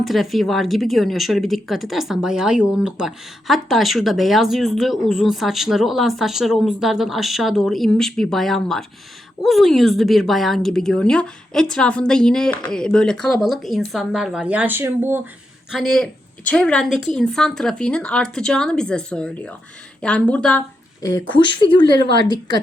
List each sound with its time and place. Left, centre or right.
0.0 s a woman's voice: centre
15.7 s a woman's voice: centre
21.0 s a woman's voice: centre